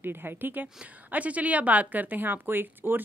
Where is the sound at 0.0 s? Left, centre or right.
Right.